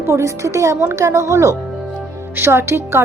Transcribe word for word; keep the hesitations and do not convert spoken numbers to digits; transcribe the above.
পরিস্থিতি এমন কেন হলো? সঠিক।